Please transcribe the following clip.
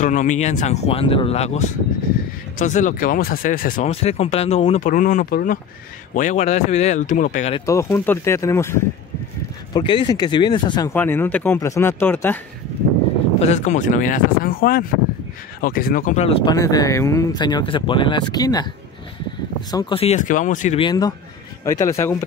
Gastronomía en San Juan de los Lagos. Entonces lo que vamos a hacer es eso, vamos a ir comprando uno por uno, uno por uno. Voy a guardar ese video y al último lo pegaré todo junto. Ahorita ya tenemos, porque dicen que si vienes a San Juan y no te compras una torta, pues es como si no vienes a San Juan. O que si no compras los panes de un señor que se pone en la esquina. Son cosillas que vamos a ir viendo. Ahorita les hago un